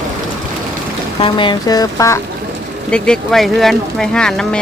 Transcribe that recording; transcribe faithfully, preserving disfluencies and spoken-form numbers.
ทางแมงเชอปะ เด็กๆไว้เฮือนไว้ห่านน้ำแม่.